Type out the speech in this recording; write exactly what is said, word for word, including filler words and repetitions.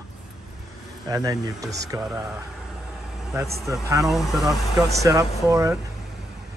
And then you've just got, uh, that's the panel that I've got set up for it.